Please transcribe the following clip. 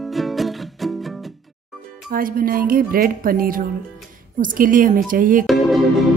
आज बनाएंगे bread paneer role. उसके लिए हमें चाहिए।